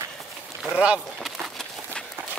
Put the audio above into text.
Μπράβο.